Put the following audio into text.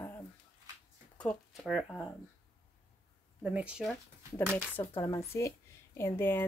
cooked, or the mixture, the mix of calamansi. And then